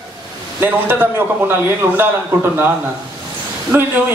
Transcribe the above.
నేను ఉంటే తమ్మి ఒక 3-4 ఏళ్ళు ఉండాలనుకుంటున్నా అన్నాను. నువ్వు.